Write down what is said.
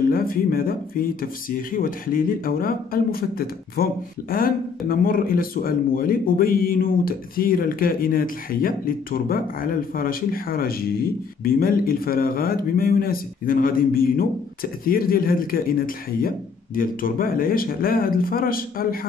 في ماذا؟ في تفسيخ وتحليل الأوراق المفتتة. مفهوم؟ الآن نمر إلى السؤال الموالي. أبين تأثير الكائنات الحية للتربة على الفرش الحرجي بملء الفراغات بما يناسب. إذا غادي نبينوا تأثير ديال هذه الكائنات الحية ديال التربة على إيش؟ على هذا الفرش.